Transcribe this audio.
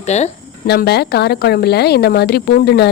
நம்ம காரக்குழம்புல இந்த மாதிரி பூண்டு